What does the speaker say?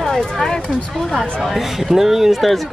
Tired from school, that's why. Never even starts.